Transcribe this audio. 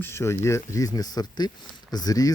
Що є різні сорти з різними.